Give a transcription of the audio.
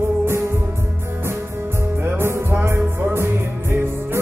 There was a time for me in history.